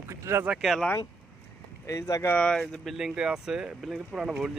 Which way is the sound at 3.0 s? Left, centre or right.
Centre.